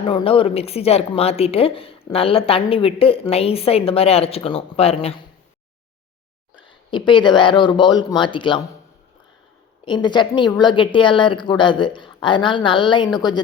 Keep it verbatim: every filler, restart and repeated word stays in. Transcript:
ஒன்று ஒரு மிக்ஸி ஜாருக்கு மாற்றிட்டு நல்லா தண்ணி விட்டு நைஸாக இந்த மாதிரி அரைச்சிக்கணும். பாருங்கள், இப்போ இதை வேறு ஒரு பவுலுக்கு மாற்றிக்கலாம். இந்த சட்னி இவ்வளோ கெட்டியாலாம் இருக்கக்கூடாது. அதனால் நல்லா இன்னும் கொஞ்சம்.